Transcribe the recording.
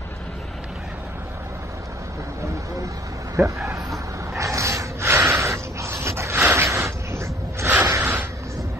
Yeah.